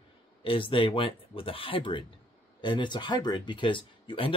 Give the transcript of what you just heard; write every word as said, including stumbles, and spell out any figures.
is they went with a hybrid. And it's a hybrid because you end